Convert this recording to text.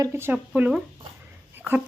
చెప్పులు కొత్త.